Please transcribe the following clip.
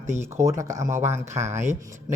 ตีโค้ดแล้วก็เอามาวางขายใน